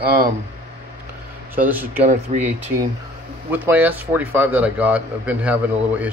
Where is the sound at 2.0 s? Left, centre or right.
Right.